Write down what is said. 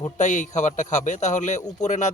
ভুট্টাই এই খাবারটা খাবে, তাহলে উপরে না।